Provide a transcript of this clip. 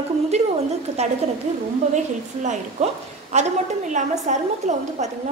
நமக்கு முதிர்வை வந்து தடுக்கிறதுக்கு ரொம்பவே ஹெல்ப்ஃபுல்லாக இருக்கும். அது மட்டும் இல்லாமல் சருமத்தில் வந்து பார்த்திங்கன்னா.